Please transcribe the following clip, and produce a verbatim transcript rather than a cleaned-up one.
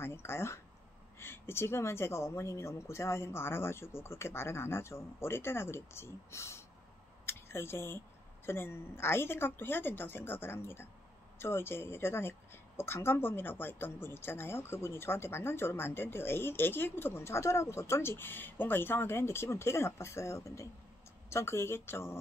아닐까요? 지금은 제가 어머님이 너무 고생하신 거 알아가지고 그렇게 말은 안 하죠. 어릴 때나 그랬지. 그래서 이제 저는 아이 생각도 해야 된다고 생각을 합니다. 저 이제 예전에 뭐 강간범이라고 했던 분 있잖아요. 그분이 저한테 만난 지 얼마 안 된대요. 애기, 애기 얘기부터 먼저 하더라고요. 어쩐지 뭔가 이상하긴 했는데 기분 되게 나빴어요. 근데 전 그 얘기했죠.